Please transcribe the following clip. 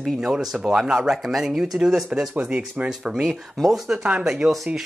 Be noticeable. I'm not recommending you to do this, but this was the experience for me. Most of the time that you'll see